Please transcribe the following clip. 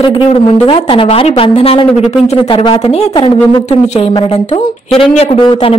చిత్రగ్రీవుడు ముందుగా తన వారి బంధనాలను విడిపించిన తరువాతనే తనను విముక్తుడిని చేయమనడంతో హిరణ్యకుడు తన